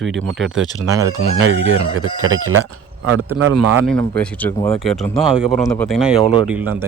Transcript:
Video மட்டும் எடுத்து வச்சுருந்தாங்க. அதுக்கு முன்னாடி வீடியோ நமக்கு எதுவும் கிடைக்கல. அடுத்த நாள் மார்னிங் நம்ம பேசிகிட்டு இருக்கும்போது கேட்டிருந்தோம். அதுக்கப்புறம் வந்து பார்த்திங்கன்னா எவ்வளோ அடியில்.